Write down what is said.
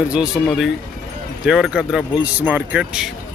మీరు చూస్తున్నది Devarakadra bulls market.